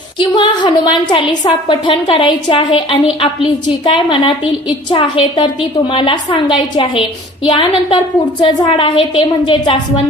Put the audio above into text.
किंवा हनुमान चालीसा पठण करायचे आहे आणि आपली जी काय मनातील इच्छा आहे तर ती तुम्हाला सांगायची आहे. यानंतर पुढचं झाड आहे ते म्हणजे जास्वंद.